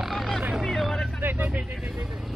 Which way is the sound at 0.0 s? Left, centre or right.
Centre.